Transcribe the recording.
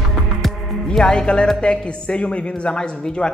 E aí galera tech, sejam bem-vindos a mais um vídeo.